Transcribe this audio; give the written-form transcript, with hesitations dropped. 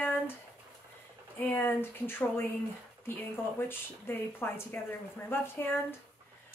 Hand and controlling the angle at which they ply together with my left hand.